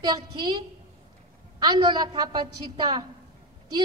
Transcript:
Perché hanno la capacità di